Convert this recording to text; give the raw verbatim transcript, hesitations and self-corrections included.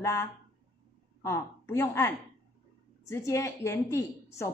拉，哦，不用按，直接原地手。